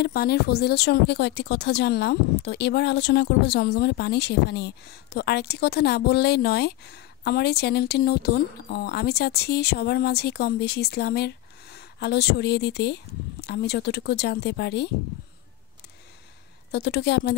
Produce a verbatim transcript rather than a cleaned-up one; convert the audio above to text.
পানির ফজিলত সম্পর্কে কয়েকটি কথা জানলাম। তো এবার আলোচনা করব জমজমের পানি শেফা নিয়ে। তো আরেকটি কথা না বললেই নয়, আমার এই চ্যানেলটি নতুন, আমি চাচ্ছি সবার মাঝেই কম বেশি ইসলামের আলো ছড়িয়ে দিতে। আমি যতটুকু জানতে পারি ততটুকু আপনাদের।